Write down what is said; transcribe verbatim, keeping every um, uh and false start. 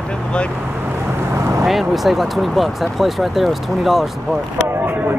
And we saved like twenty bucks. That place right there was twenty dollars to park.